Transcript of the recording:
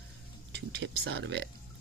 Two tips out of it.